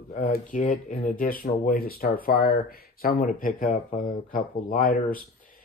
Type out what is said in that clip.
Get an additional way to start fire. So I'm going to pick up a couple lighters.